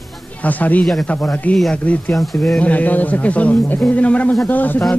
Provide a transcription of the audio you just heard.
A Sarilla, que está por aquí, a Cristian Cibeles. Bueno, a todos, es que si te nombramos a todos,